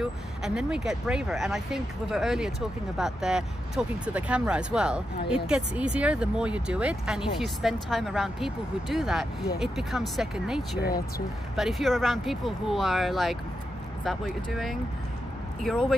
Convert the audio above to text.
And then we get braver. And I think we were earlier talking about the talking to the camera as well. It gets easier the more you do it. And if you spend time around people who do that, it becomes second nature. Yeah, true. But if you're around people who are like, is that what you're doing? You're always